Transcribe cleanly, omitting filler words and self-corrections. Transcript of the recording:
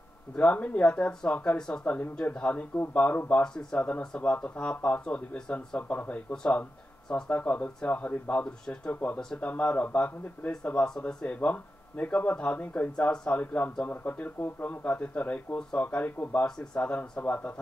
ग्रामीण यातायात सहकारी संस्था लिमिटेड धादिङको 12औं वार्षिक साधारण सभा तथा पाँचौं अधिवेशन सम्पन्न भएको छ। संस्थाका अध्यक्ष हरिबहादुर श्रेष्ठको अध्यक्षतामा र बागमती प्रदेश सभा सदस्य एवं नेकपा धादिङका इन्चार्ज शालिग्राम जमरकटेलको प्रमुख आतिथ्य रहेको सहकारीको वार्षिक साधारण सभा तथा।